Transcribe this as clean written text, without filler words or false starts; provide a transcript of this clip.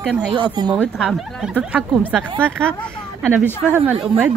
كان هيقف ومامتها عماله تضحك ومسخسخه. أنا مش فاهمه الأمهات.